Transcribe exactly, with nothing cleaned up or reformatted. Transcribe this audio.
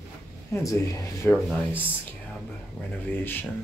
And a very nice cab renovation.